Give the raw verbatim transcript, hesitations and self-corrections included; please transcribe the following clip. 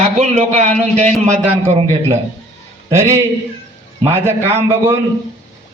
टाकून लोक आणून त्यांनी मतदान करून घेतलं. तरी माझं काम बघून.